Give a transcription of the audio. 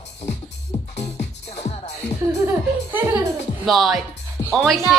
Right. I